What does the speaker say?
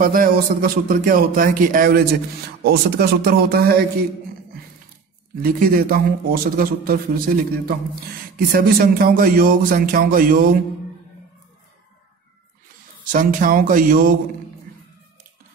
पता है औसत का सूत्र क्या होता है कि एवरेज। औसत का सूत्र होता है कि लिख ही देता हूं, औसत का सूत्र फिर से लिख देता हूं कि सभी संख्याओं का योग, संख्याओं का योग, संख्याओं का योग।